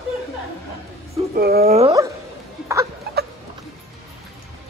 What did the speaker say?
Sister.